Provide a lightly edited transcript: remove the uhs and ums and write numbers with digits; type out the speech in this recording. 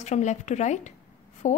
From left to right, 4.